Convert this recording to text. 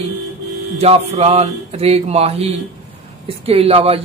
जाफरान, रेग माही, इसके अलावा।